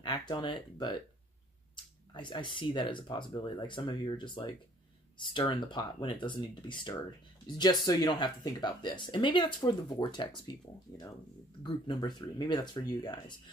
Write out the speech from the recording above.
Act on it, but I see that as a possibility. Like, some of you are just like stirring the pot when it doesn't need to be stirred, just so you don't have to think about this. And maybe that's for the vortex people, you know, group number 3. Maybe that's for you guys.